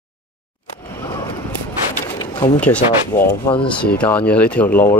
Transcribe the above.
咁其實黃昏時間嘅呢條路。